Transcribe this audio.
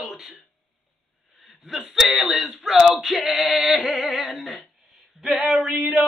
The seal is broken! Buried.